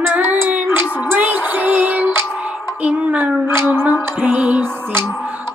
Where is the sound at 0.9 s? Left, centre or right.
Right.